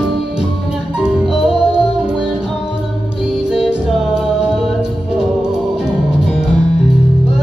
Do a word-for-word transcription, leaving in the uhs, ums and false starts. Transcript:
Oh, when autumn leaves they start to fall.